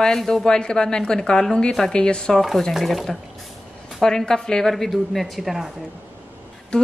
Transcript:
दो बॉयल के बाद मैं इनको निकाल लूँगी ताकि ये सॉफ्ट हो जाएंगे जब तक, और इनका फ्लेवर भी दूध में अच्छी तरह आ जाएगा। दूध।